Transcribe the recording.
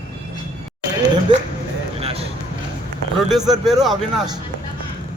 ఏం పేరు? ప్రొడ్యూసర్ పేరు అవినాష్.